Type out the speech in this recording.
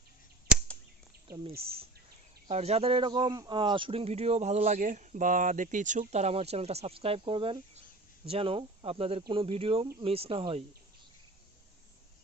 Miss. আর যাদের এরকম shooting video ভালো লাগে বা দেখতে ইচ্ছুক, তারা আমার চ্যানেলটা সাবস্ক্রাইব করবেন, যেন আপনাদের কোনো ভিডিও মিস না হয়।